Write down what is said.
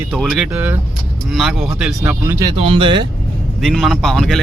ఈ toll gate నాకు ఊహ తెలిసినప్పటి నుంచి అయితే ఉంది. దీన్ని మనం పవన్ కళ్యాణ్.